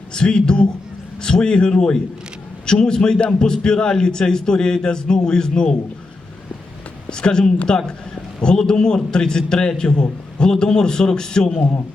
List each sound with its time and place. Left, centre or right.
0.1 s a man's voice: left
7.1 s a man's voice: left